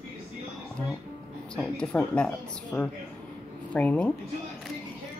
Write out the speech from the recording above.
So different mats for framing.